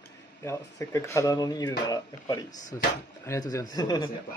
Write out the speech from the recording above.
いや、せっかく秦野にいるなら、やっぱり。そうですね。ありがとうございます。そうですね。やっぱ。